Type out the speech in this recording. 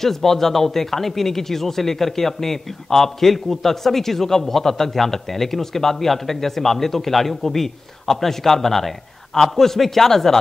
बहुत ज्यादा होते हैं, खाने पीने की चीजों से लेकर के अपने आप खेल कूद तक सभी चीजों का बहुत हद तक ध्यान रखते हैं, लेकिन उसके बाद भी हार्ट अटैक जैसे मामले तो खिलाड़ियों को भी अपना शिकार बना रहे हैं। आपको इसमें क्या नजर आता?